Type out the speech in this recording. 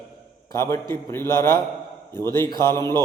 కాబట్టి ప్రియులారా, ఈ ఉదయకాలంలో.